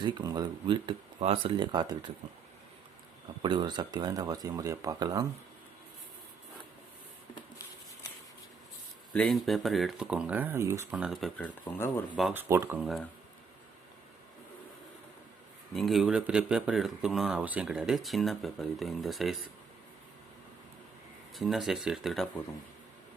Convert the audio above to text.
Trick உங்களுக்கு வீட்டு வாசல்லே காத்துக்கிட்டு இருக்கும். அப்படி ஒரு சக்தி வாய்ந்த வசிய முறையை பார்க்கலாம். பிளெயின் பேப்பர் எடுத்துக்கோங்க, யூஸ் பண்ணாத பேப்பர் எடுத்துக்கோங்க, ஒரு பாக்ஸ் போட்டுக்கோங்க. நீங்கள் இவ்வளோ பெரிய பேப்பர் எடுத்துக்கணும்னு அவசியம் கிடையாது. சின்ன பேப்பர், இது இந்த சைஸ், சின்ன சைஸ் எடுத்துக்கிட்டால் போதும்.